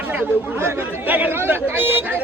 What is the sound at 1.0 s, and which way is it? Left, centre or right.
Speech, right.